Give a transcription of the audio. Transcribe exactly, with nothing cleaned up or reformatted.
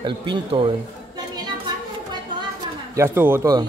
El pinto, eh. También la pasta se fue toda, cama. Ya estuvo toda.